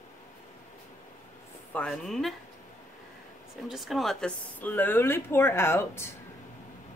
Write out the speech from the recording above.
Fun. So I'm just gonna let this slowly pour out.